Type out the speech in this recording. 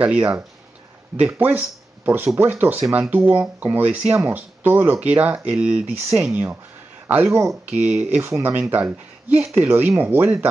Calidad. Después, por supuesto, se mantuvo, como decíamos, todo lo que era el diseño, algo que es fundamental. Y este lo dimos vuelta.